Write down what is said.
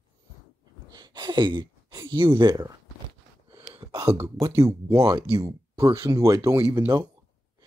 Hey, you there. Ugh, what do you want, you person who I don't even know?